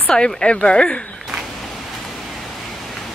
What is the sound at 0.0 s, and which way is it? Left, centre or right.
Speech, centre.